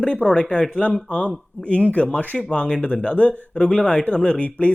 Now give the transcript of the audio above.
Product ആയിട്ടുള്ള ആ ink, മഷി വാങ്ങേണ്ടതുണ്ട്. അത് റെഗുലറായിട്ട് നമ്മൾ റീപ്ലേസ്.